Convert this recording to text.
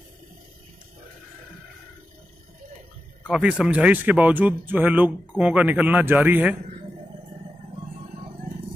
काफ़ी समझाइश के बावजूद जो है लोगों का निकलना जारी है।